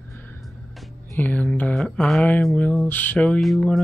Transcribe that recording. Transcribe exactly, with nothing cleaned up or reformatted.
And uh, I will show you what